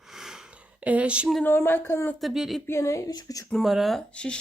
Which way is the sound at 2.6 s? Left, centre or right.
Left.